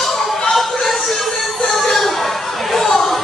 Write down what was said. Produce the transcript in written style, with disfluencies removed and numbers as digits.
好高，这个新生这样，哇！